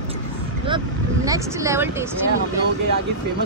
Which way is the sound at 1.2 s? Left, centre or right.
Centre.